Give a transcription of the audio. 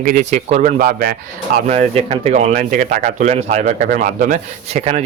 যে চেক করবেন বা আপনারা যেখান থেকে অনলাইন থেকে টাকা তোলেন সাইবার ক্যাফের মাধ্যমে, সেখানে।